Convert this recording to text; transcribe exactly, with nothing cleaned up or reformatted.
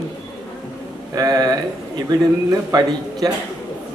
ഏഹ് ഇവിടുന്ന് പഠിച്ച.